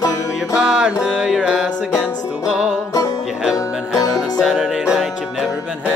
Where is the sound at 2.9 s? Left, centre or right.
Left.